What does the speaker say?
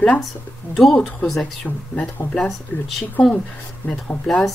Place d'autres actions, mettre en place le Qigong, mettre en place